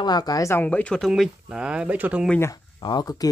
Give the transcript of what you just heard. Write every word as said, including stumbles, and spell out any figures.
Là cái dòng bẫy chuột thông minh. Đấy, bẫy chuột thông minh này. Đó, cực kỳ.